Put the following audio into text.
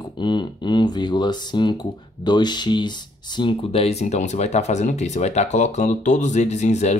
1, 1,5, 2x, 5, 10. Então, você vai estar fazendo o quê? Você vai estar colocando todos eles em 0.